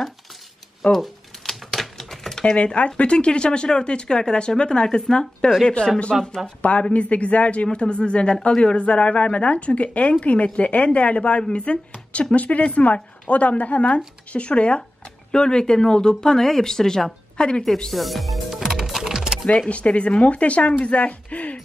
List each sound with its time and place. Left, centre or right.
0.9 s typewriter: centre
2.4 s speech: left
6.6 s speech: left
17.9 s music: centre
18.8 s music: centre
19.7 s speech: left